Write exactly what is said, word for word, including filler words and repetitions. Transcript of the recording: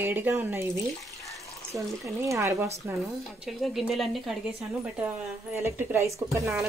వేడిగా ఉన్నాయి ఇవి, సో అందుకని ఆరబోస్తున్నాను. యాక్చువల్గా గిన్నెలన్నీ కడిగేసాను, but electric rice cooker నాన.